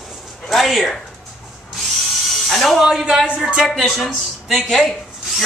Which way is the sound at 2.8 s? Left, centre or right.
Centre.